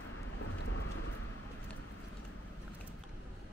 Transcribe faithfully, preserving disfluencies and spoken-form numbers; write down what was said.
(no speech)